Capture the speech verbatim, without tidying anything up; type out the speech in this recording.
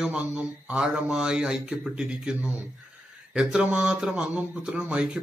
അങ്ങും ആഴമായി ഐക്യപ്പെട്ടിരിക്കുന്നു. എത്രമാത്രം അങ്ങും പുത്രനും ഐക്യ.